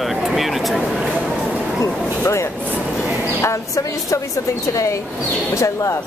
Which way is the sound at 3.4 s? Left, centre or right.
Left.